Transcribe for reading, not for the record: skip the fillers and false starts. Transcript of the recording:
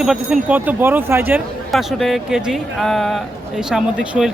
পারতেছেন কত বড় সাইজের, 500 টাকা কেজি এই সামুদ্রিক শৈল।